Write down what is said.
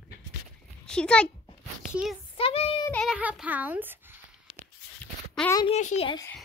She's 7.5 pounds. And here she is.